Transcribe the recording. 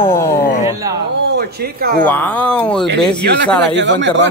Oh, chica. Wow, ves, Saraí fue enterrado.